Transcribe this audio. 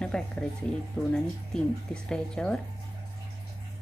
Pack करायचं. 1, 2 आणि 3, तिसऱ्या ह्याच्यावर.